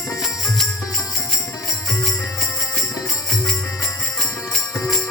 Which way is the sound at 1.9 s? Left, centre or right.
Centre.